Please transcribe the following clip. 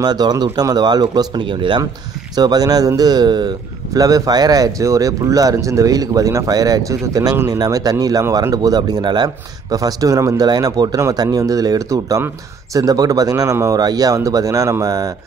மாதிரி திறந்து விட்டு நம்ம அந்த வால்வை க்ளோஸ் பண்ணிக்க வேண்டியதான். ஸோ பார்த்திங்கன்னா இது வந்து ஃபுல்லாகவே ஃபயர் ஆயிடுச்சு, ஒரே புல்லாக இருந்துச்சு. இந்த வெயிலுக்கு பார்த்திங்கன்னா ஃபயர் ஆயிடுச்சு. ஸோ தென்னங்கன்று எல்லாமே தண்ணி இல்லாமல் வறண்டு போகுது அப்படிங்கிறனால இப்போ ஃபஸ்ட்டு வந்து நம்ம இந்த லைனை போட்டு நம்ம தண்ணி வந்து இதில் எடுத்து விட்டோம். ஸோ இந்த பக்கத்து பார்த்திங்கன்னா நம்ம ஒரு ஐயா வந்து பார்த்திங்கன்னா நம்ம